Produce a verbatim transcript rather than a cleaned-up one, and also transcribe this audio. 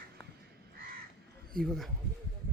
ही बघा.